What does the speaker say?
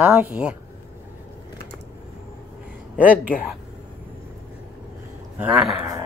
Oh, yeah. Good girl.